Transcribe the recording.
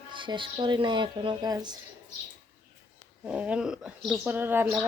শেষ করি নাই এখনো কাজ। এখন দুপুরে রান্না।